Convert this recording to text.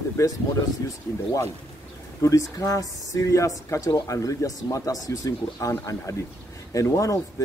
The best models used in the world to discuss serious cultural and religious matters using Quran and Hadith. And one of the